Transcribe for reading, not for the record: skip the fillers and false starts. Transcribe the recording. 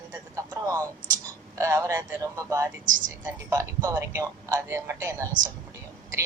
வந்ததுக்கப்புறம் அவரை அது ரொம்ப பாதிச்சிச்சு கண்டிப்பாக. இப்போ வரைக்கும் அது மட்டும் என்னால் சொல்ல முடியும்.